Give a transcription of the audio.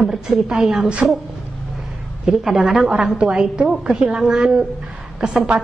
Bercerita yang seru. Jadi kadang-kadang orang tua itu kehilangan kesempatan.